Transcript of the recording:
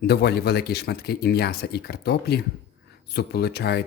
Доволі великі шматки і м'яса, і картоплі. Суп получається.